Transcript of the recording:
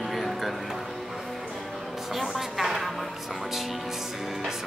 面跟什么你要帮你打卡吗？什么起司什。